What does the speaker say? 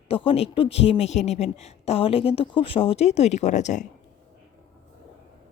তখন একটু ঘি মেখে নেবেন, তাহলে কিন্তু খুব সহজেই তৈরি করা যায়।